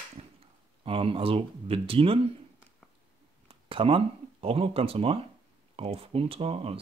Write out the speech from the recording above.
Also bedienen kann man auch noch ganz normal. Rauf, runter, alles.